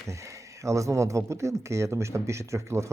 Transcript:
Але знову на два будинки, я думаю, що там більше 3 кВт.